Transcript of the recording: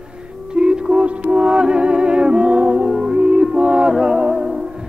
თითქოს მთვარე მოიპარა.